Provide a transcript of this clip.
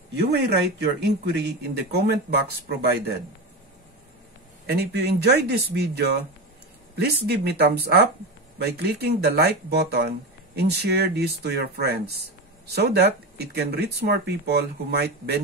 You may write your inquiry in the comment box provided. And if you enjoyed this video, please give me thumbs up by clicking the like button and share this to your friends so that it can reach more people who might benefit.